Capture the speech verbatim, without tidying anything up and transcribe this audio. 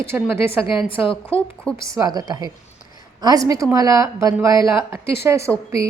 किचनमध्ये सगळ्यांचं खूप खूप स्वागत आहे. आज मी तुम्हाला बनवायला अतिशय सोपी.